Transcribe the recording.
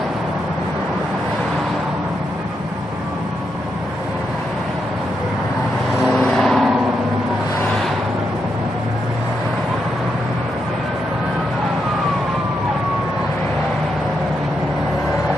(no speech)